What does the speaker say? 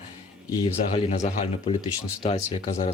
І взагалі на загальну політичну ситуацію, яка зараз.